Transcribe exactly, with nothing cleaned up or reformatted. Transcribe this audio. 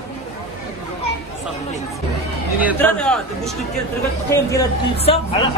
صافي الدراري، هذا المشكل ديال الدراري، التقييم ديال هاد اللبسه.